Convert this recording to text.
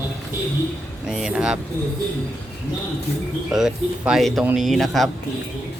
นี่นะครับ เปิดไฟตรงนี้นะครับ